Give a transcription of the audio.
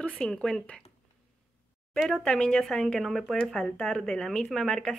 50. Pero también ya saben que no me puede faltar de la misma marca.